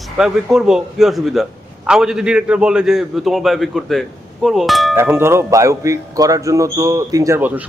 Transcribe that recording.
Biopic করবো, কি অসুবিধা? আমাকে যদি ডিরেক্টর বলে যে তোমার বায়োপিক করতে, করবো। এখন ধরো বায়োপিক করার জন্য তো 3-4 বছর।